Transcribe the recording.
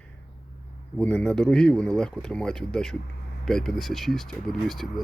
Вони недорогі, вони легко тримають віддачу 5,56 або 220.